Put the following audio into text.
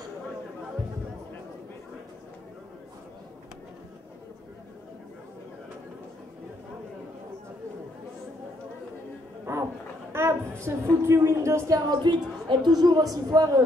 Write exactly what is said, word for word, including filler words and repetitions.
Ah, ah, ce foutu Windows quarante-huit est toujours aussi foireux.